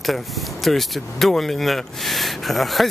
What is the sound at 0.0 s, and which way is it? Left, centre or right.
Speech, centre.